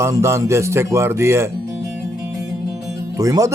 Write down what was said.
Erdoğan'dan destek var diye. Duymadın.